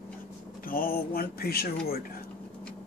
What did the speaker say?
It's all one piece of wood.